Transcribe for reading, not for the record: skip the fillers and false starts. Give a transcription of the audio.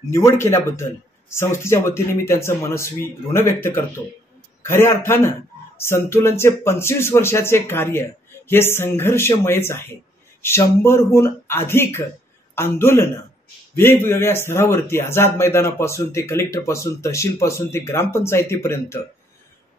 निवड केल्याबद्दल संस्थेच्या वतीने मी त्यांचं मनस्वी ऋण व्यक्त करतो. खऱ्या अर्थानं संतुलनचे 25 वर्षाचे कार्य हे संघर्षमयच आहे. 100हून अधिक आंदोलनं वेगवेगळ्या स्तरावरती, आझाद मैदानापासून ते कलेक्टरपासून, तहसीलपासून ते ग्रामपंचायतीपर्यंत.